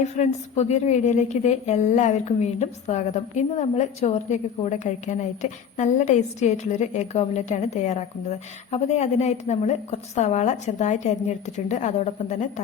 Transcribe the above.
Hi friends, പുതിയൊരു വീഡിയോയിലേക്ക് ഇത് എല്ലാവർക്കും വീണ്ടും സ്വാഗതം. ഇന്ന് നമ്മൾ ചോറിന്റെയൊക്കെ കൂടെ കഴിക്കാനായിട്ട് നല്ല ടേസ്റ്റി ആയിട്ടുള്ളൊരു എഗ് ഓംലെറ്റാണ് തയ്യാറാക്കുന്നത്. അപ്പോൾ അതിനായിട്ട് നമ്മൾ കുറച്ച് സവാള ചെറുതായിട്ട് അരിഞ്ഞെടുത്തിട്ടുണ്ട്. അതോടൊപ്പം തന്നെ